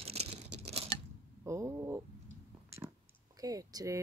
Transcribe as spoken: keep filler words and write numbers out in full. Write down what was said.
Oh, okay, today.